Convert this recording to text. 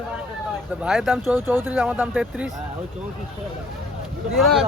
তো ভাইয়ের দাম 34, আমার দাম 33। দিয়ে।